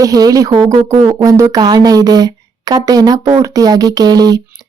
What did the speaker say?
ಹೇಳಿ ಹೋಗೋಕ್ಕೂ ಒಂದು ಕಾರಣ ಇದೆ. ಕಥೆನ ಪೂರ್ತಿಯಾಗಿ ಕೇಳಿ.